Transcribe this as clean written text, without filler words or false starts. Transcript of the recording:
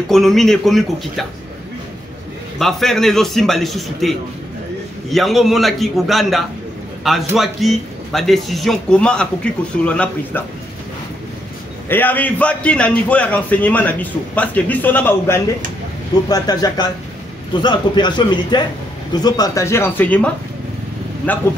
Économie na ekomi kokita, baaffaires na ezosimba lisusu te. Yango omonaki Uganda azwaki badécision comment akoki kosolola na président. Earrivaki na niveau ya renseignement na biso, parce que biso na baugandais topartageaka, toza na coopération militaire, tozopartage renseignement na.